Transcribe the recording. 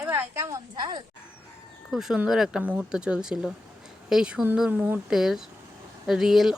ভাই কেমন ঝাল? খুব সুন্দর একটা মুহূর্ত চলছিল। এই সুন্দর মুহূর্তের রিয়েল।